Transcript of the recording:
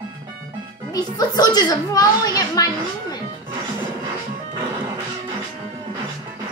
These foot soldiers are following at my movement.